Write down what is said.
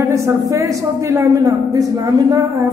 The surface of the lamina, this lamina I have